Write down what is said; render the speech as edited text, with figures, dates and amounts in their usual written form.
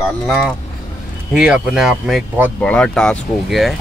निकालना ही अपने आप में एक बहुत बड़ा टास्क हो गया है।